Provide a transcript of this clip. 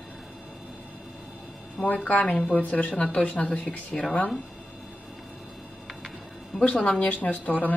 Мой камень будет совершенно точно зафиксирован. Вышла на внешнюю сторону.